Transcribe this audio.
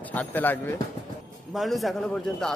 ছাড়তে লাগবে। মানুষ এখনো পর্যন্ত।